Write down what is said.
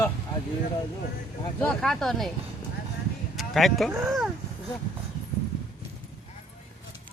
જો ખાતો નહીં. કાંઈક તો. જો.